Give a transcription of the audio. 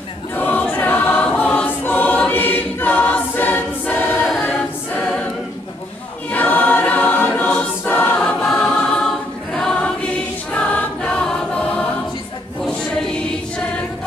Dobrá hospodyňka sem, sem, sem, já ráno vstávám, krávíčkám dávám, košelíček.